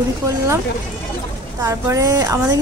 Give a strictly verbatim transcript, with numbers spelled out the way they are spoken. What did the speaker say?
করলাম। তারপরে আমাদের।